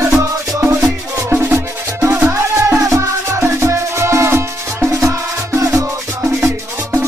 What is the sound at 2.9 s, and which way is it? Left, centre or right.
Music, right.